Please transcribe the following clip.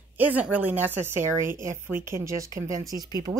isn't really necessary if we can just convince these people.